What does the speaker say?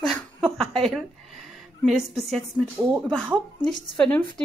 Weil mir ist bis jetzt mit O überhaupt nichts Vernünftiges.